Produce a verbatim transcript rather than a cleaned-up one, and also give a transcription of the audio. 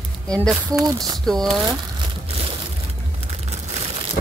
In the food store.